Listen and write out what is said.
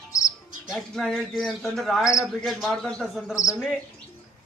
ಯಾಕೆ ನಾನು ಹೇಳ್ತೀನಿ ಅಂತಂದ್ರೆ, ರಾಯಣ್ಣ ಬ್ರಿಗೇಡ್ ಮಾಡಿದಂಥ ಸಂದರ್ಭದಲ್ಲಿ.